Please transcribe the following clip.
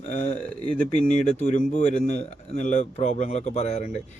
ഇത് പിന്നീട് തുരുമ്പ് വരുന്ന എന്നുള്ള പ്രോബ്ലങ്ങളൊക്കെ പറയാറുണ്ട്.